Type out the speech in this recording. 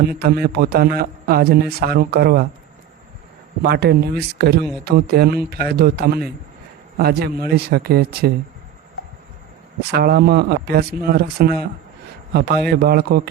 તમે પોતાના આજને સારું કરવા માટે નિવેશ કર્યું હતું તેનો ફાયદો તમને આજે મળી શકે છે. શાળામાં અભ્યાસમાં રસના અભાવે બાળકો.